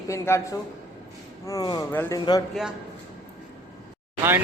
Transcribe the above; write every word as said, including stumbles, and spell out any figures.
Pin કાઢશું. Welding road ક્યાં?